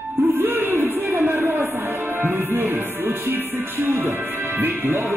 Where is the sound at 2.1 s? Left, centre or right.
Right.